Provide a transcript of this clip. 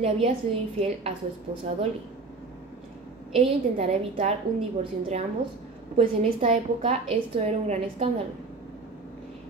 Le había sido infiel a su esposa Dolly. Ella intentará evitar un divorcio entre ambos, pues en esta época esto era un gran escándalo.